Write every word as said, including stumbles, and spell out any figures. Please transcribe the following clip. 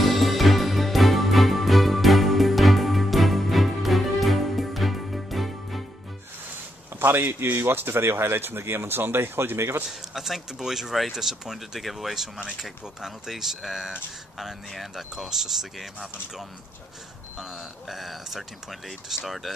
And Paddy, you watched the video highlights from the game on Sunday. What did you make of it? I think the boys were very disappointed to give away so many kickable penalties, uh, and in the end that cost us the game, having gone on a, a thirteen point lead to start it.